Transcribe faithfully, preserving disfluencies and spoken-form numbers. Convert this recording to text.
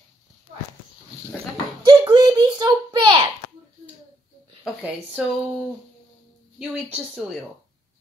The gravy's so bad. Okay, so you eat just a little.